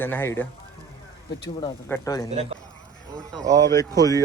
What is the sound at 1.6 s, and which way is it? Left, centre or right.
Speech, centre.